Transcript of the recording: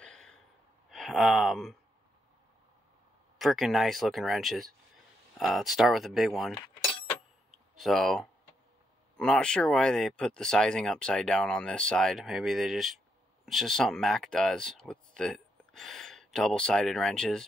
Freaking nice looking wrenches. Let's start with the big one. So, I'm not sure why they put the sizing upside down on this side. Maybe they just, it's just something Mac does with the double-sided wrenches.